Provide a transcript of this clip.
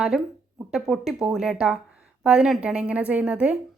എന്നാലും മുട്ട പൊട്ടിപ്പോകില്ല കേട്ടോ. അപ്പോൾ അതിന് വേണ്ടിയിട്ടാണ് ഇങ്ങനെ ചെയ്യുന്നത്.